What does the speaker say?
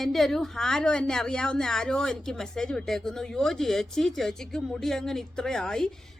എന്റെ ഒരു ആരോ എന്നെ അറിയാവുന്ന ആരോ എനിക്ക് മെസ്സേജ് വിട്ടേക്കുന്നു, യോ ചേച്ചിക്ക് മുടി അങ്ങനെ ഇത്രയായി.